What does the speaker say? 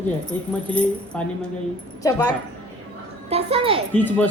एक मछली पानी में गई. चपाक. तसं नाही. तीच बस.